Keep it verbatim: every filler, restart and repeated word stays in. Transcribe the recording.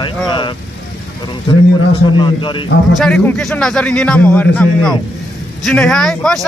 जोंनि राजनि रुंसारि कंकेश्वर नार्जारिनि नामाव आरो ना मुङाव दिनैहाय फार्स्ट।